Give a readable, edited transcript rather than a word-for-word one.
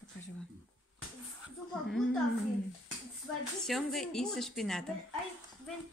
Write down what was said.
Покажу вам. С семгой и со шпинатом.